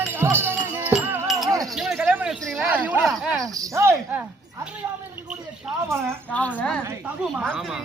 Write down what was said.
இவனை கல்யாணம் பண்ணி வச்சிருங்களா? ஏய், அருகாமையில் இருக்கக்கூடிய காவலன் காவலன். தகுமா?